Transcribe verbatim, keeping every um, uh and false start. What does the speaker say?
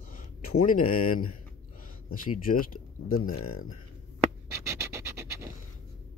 twenty-nine. I see just the nine.